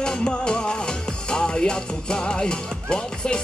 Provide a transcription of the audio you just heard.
Mała, a ja tutaj w obcej.